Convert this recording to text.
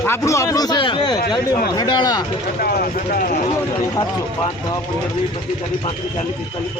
આપણું છે નડાળા. 700, 5, 10, 15, 20, 25, 40, 35, 40, 45.